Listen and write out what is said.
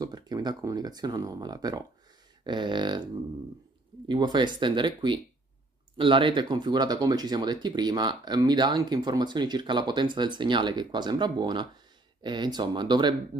Perché mi dà comunicazione anomala, però il wifi extender è qui, la rete è configurata come ci siamo detti prima, mi dà anche informazioni circa la potenza del segnale che qua sembra buona, insomma.